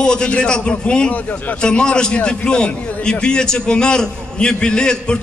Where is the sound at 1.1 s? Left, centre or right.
Left.